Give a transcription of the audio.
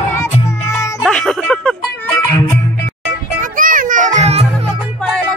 बघून पळायला.